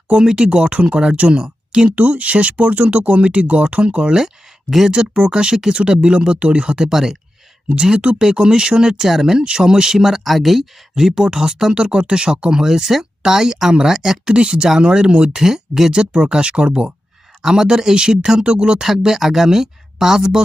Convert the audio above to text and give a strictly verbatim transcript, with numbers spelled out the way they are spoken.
Committee গঠন করার জন্য, কিন্তু শেষ পর্যন্ত কমিটি গঠন করলে গেজেট প্রকাশে কিছুটা বিলম্ব তৈরি হতে পারে। যেহেতু পে কমিশনের চেয়ারম্যান সময়সীমার আগেই রিপোর্ট হস্তান্তর করতে সক্ষম হয়েছে, তাই আমরা একত্রিশ জানুয়ারির মধ্যে গেজেট প্রকাশ করব। আমাদের এই সিদ্ধান্তগুলো থাকবে আগামী পাঁচ বছর।